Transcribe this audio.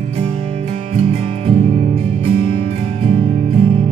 (no speech)